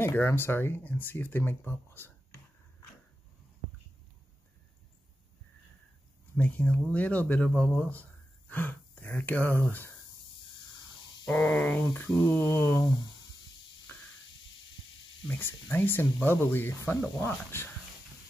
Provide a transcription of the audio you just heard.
Vinegar, I'm sorry, and see if they make bubbles. Making a little bit of bubbles. There it goes. Oh, cool. Makes it nice and bubbly. Fun to watch.